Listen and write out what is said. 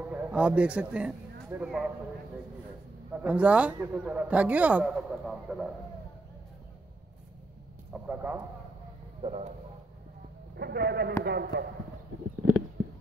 आप देख सकते हैं। हमजा थक गए हो आप? अपना काम चला। फिर जाएगा मीज़ान पर।